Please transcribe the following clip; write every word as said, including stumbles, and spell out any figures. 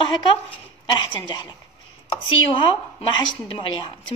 هكا راح تنجح لك. سيوها ما حاش تندموا عليها.